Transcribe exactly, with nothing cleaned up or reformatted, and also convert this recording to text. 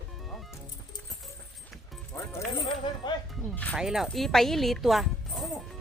อืมไปแล้วอีไปอีหลีตัว